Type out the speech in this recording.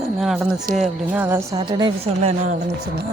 என்ன நடந்துச்சு அப்படின்னா, அதாவது சாட்டர்டே எபிசோடில் என்ன நடந்துச்சுன்னா,